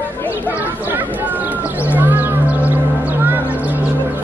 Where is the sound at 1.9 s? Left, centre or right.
Right.